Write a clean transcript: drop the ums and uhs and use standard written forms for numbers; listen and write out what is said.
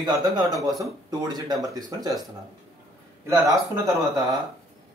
మీకు అర్థం కావడం కోసం 2 డిజిట్ నెంబర్ తీసుకొని చేస్తున్నాను. ఇలా రాసుకున్న తర్వాత